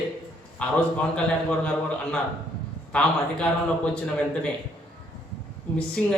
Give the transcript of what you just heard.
ఆ రోజు పవన్ కళ్యాణ్ గారు కూడా అన్నారు, తాము అధికారంలోకి వచ్చిన వెంటనే మిస్సింగ్.